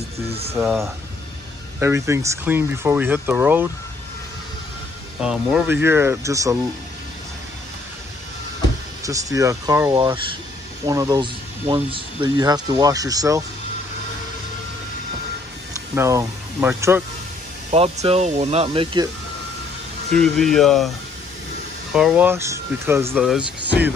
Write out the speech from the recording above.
These everything's clean before we hit the road. We're over here at just the car wash, one of those ones that you have to wash yourself. Now my truck bobtail will not make it through the car wash because as you can see,